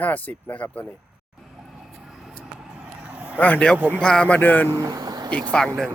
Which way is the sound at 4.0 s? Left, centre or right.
Centre.